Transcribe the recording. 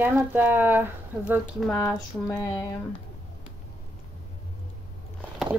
Για να τα δοκιμάσουμε.